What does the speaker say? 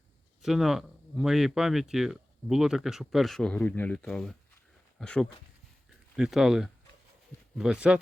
Це на моїй пам'яті було таке, що 1 грудня літали. А щоб літали 20.